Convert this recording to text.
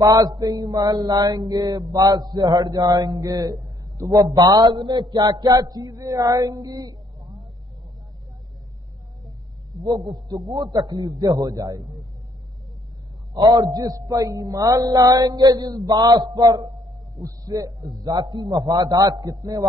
बाज़ पे ईमान लाएंगे, बाज़ से हट जाएंगे, तो वो बाज़ में क्या क्या चीजें आएंगी, वो गुफ्तगू तकलीफदेह हो जाएगी। और जिस पर ईमान लाएंगे, जिस बात पर, उससे जाती मफादात कितने।